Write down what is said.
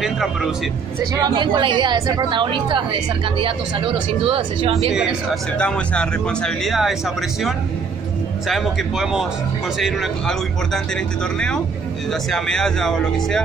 Entran a producir. ¿Se llevan bien con la idea de ser protagonistas, de ser candidatos al oro, sin duda? ¿Se llevan bien con eso? Aceptamos esa responsabilidad, esa presión. Sabemos que podemos conseguir algo importante en este torneo, ya sea medalla o lo que sea.